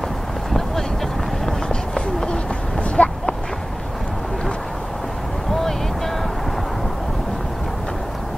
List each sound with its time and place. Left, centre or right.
2.0 s run: centre
3.0 s a sound: left
5.5 s vehicle: centre